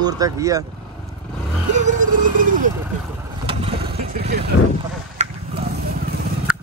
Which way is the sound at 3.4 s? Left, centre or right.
Centre.